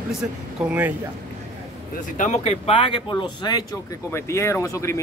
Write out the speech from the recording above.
Con ella. Necesitamos que pague por los hechos que cometieron esos criminales.